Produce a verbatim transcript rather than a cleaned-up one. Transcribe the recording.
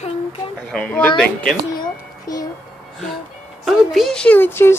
Ga we dit denken? Vier, vier, vier. Oh, Bijou, it's your